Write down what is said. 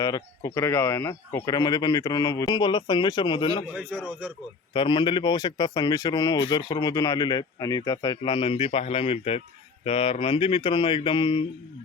तर कोकरे गाव आहे ना, कोकऱ्यामध्ये पण मित्रांनो बोलला संगमेश्वरमधून ना? तर मंडळी पाहू शकता, संगमेश्वरवरून ओझरखोरमधून आलेले आहेत आणि त्या साईडला नंदी पाहायला मिळत आहेत. तर नंदी मित्रांनो एकदम.